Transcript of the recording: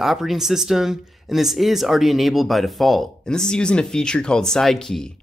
operating system, and this is already enabled by default. And this is using a feature called SideKey.